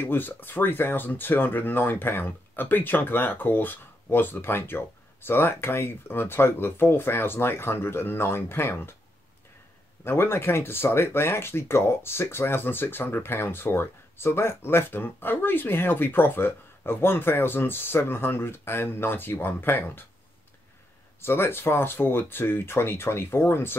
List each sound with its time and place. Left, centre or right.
0.0 s speech: left
10.0 s speech: left
21.2 s speech: left